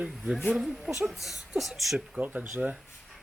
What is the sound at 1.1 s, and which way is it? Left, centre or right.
Speech, centre.